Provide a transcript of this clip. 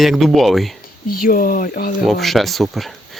Як дубовий. Йой, але Вообще супер.